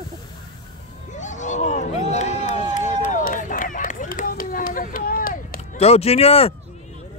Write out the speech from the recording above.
Go, Junior!